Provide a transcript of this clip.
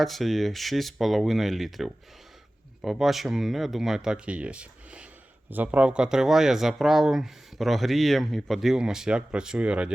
6,5 літрів. Побачимо, ну, я думаю, так і є. Заправка триває, заправимо, прогріємо і подивимося, як працює радіатор.